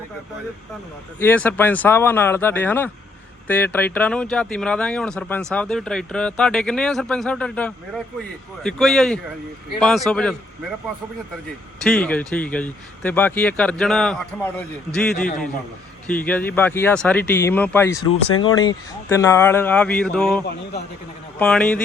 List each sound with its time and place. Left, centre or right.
1.2 s speech: centre
11.8 s speech: centre
16.0 s speech: centre